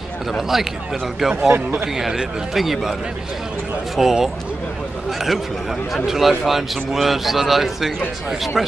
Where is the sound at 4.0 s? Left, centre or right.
Centre.